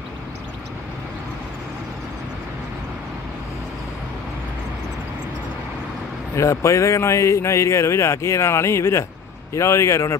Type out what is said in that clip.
Mira, después de que no hay jilguero, mira, aquí en Alaní, mira. Mira los jilgueros en el